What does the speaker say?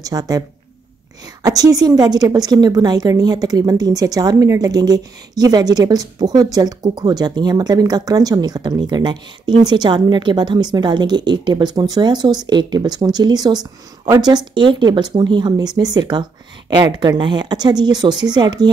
अच्छा आता है। अच्छी सी इन वेजिटेबल्स की हमने बुनाई करनी है, तकरीबन 3 से 4 मिनट लगेंगे। ये वेजिटेबल्स बहुत जल्द कुक हो जाती हैं, मतलब इनका क्रंच हमने ख़त्म नहीं करना है। 3 से 4 मिनट के बाद हम इसमें डाल देंगे 1 tablespoon soya sauce, 1 tablespoon chilli sauce और जस्ट 1 टेबलस्पून ही हमने इसमें सिरका ऐड करना है। अच्छा जी, ये सॉसेज ऐड की हैं।